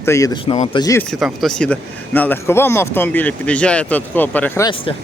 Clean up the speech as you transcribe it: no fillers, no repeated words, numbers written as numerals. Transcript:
Ти їдеш на вантажівці, там хтось їде на легковому автомобілі, під'їжджає до такого перехрестя.